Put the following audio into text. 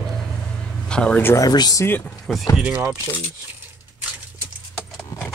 Power driver's seat with heating options.